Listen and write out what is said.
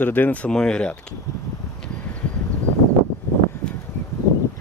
Середини самої грядки.